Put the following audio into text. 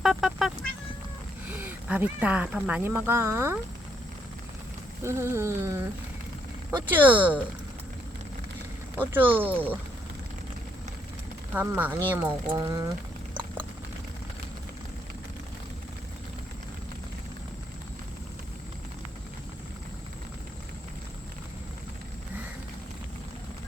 빠빠빠. 밥 있다. 밥 많이 먹어. 후추. 후추. 밥 많이 먹어.